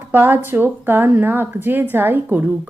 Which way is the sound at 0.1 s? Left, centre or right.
Right.